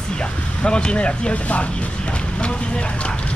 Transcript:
死啊！咱讲真的啦，只要食百二就死啊！咱讲真的来。